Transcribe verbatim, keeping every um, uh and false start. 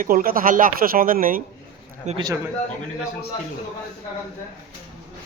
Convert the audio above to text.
কলকাতা হারলে আফসোস আমাদের নেই, কিছু নেই। Communication skill.